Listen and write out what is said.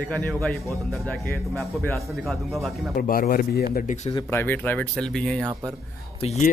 देखा नहीं होगा, ये बहुत अंदर जाके है, तो मैं आपको भी रास्ता दिखा दूंगा। बाकी मैं बार बार भी है अंदर, डिक्सी से प्राइवेट सेल भी है यहाँ पर। तो ये।